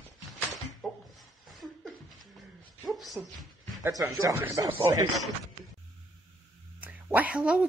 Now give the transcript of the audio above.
Oh. Oops. That's what I'm talking about, boys. Why, hello.